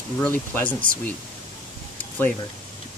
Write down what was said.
Really pleasant, sweet flavor.